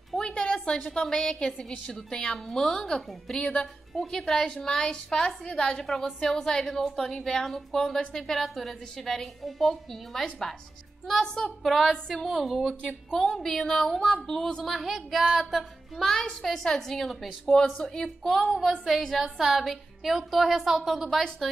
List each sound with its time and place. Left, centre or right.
0.2 s a sound: left
1.1 s a woman's voice: centre
4.5 s a woman's voice: left; by 10.2 s centre
11.2 s a woman's voice: centre
11.6 s a woman's voice: centre
11.9 s a woman's voice: centre
12.3 s a woman's voice: centre
14.6 s a woman's voice: centre
16.1 s a woman's voice: centre
17.7 s a woman's voice: centre
18.0 s a woman's voice: centre